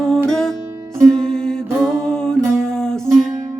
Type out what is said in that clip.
Re, si, do, la, si.